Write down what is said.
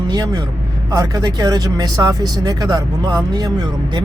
Anlayamıyorum. Arkadaki aracın mesafesi ne kadar, bunu anlayamıyorum.